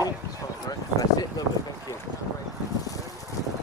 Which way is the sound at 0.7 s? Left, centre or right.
Left.